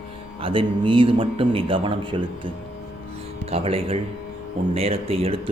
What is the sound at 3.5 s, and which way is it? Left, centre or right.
Speech, right.